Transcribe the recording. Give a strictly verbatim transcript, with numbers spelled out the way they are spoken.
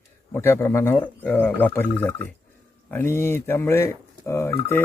मोठ्या प्रमाणावर अ, वापरली जाते आणि त्यामुळे अ, इथे.